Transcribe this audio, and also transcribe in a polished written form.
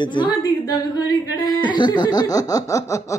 वहाँ दिखता भी कोनी कड़े है।